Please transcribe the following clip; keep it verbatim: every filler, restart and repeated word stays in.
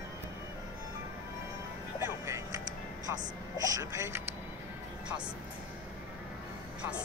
六倍，pass，十胚，pass，pass。